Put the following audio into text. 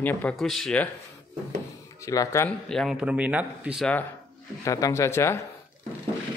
Ini bagus ya. Silahkan yang berminat bisa datang saja.